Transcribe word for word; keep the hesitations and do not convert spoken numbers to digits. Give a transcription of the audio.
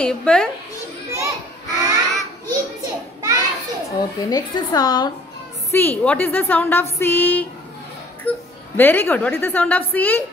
B. Okay, next sound C. What is the sound of C? K. Very good. What is the sound of C?